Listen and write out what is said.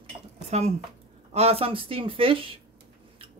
Some awesome steamed fish.